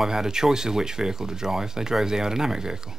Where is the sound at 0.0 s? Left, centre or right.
Centre.